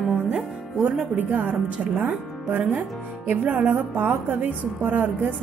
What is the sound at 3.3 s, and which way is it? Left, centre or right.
Speech, right.